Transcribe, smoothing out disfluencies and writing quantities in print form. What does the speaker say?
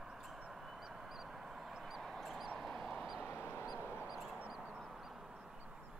(no speech)